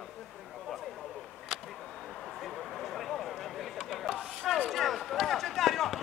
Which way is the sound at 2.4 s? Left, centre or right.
Centre.